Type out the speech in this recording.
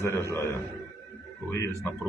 Заряджає. Коли є напруга.